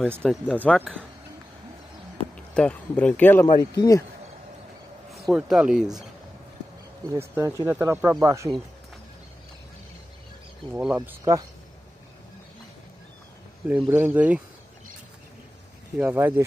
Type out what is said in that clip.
O restante das vacas. Aqui tá Branquela, Mariquinha, Fortaleza. O restante ainda tá lá pra baixo ainda. Vou lá buscar. Lembrando aí, já vai deixar.